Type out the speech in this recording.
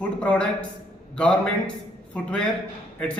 Food products, garments, footwear, etc.